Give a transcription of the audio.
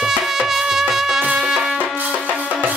(no speech)